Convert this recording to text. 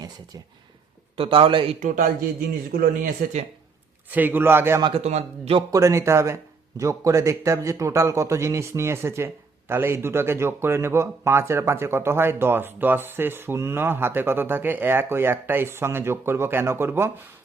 এসেছে। তো তাহলে এই টোটাল যে জিনিসগুলো নিয়ে এসেছে সেইগুলো আগে আমাকে তোমার যোগ করে নিতে হবে। যোগ করে দেখতে হবে যে টোটাল কত জিনিস নিয়ে এসেছে। তাহলে এই দুটোকে যোগ করে নেব। 5 আর 5-এ কত হয়? 10। 10-এ 0, হাতে কত থাকে? 1। ওই একটা এর সঙ্গে যোগ করব। কেন করব?